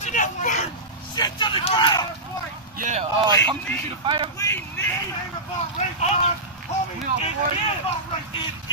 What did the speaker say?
Shit to the ground. Yeah, come to see the fire. We need We are for it.